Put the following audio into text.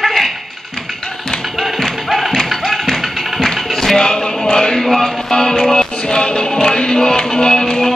Sigata mai Vakaroa, sigata mai Vakaroa.